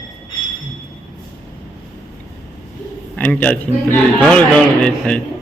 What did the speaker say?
આમ ક્યાંથી તો બધું ધોળું ધોળું દેખાય.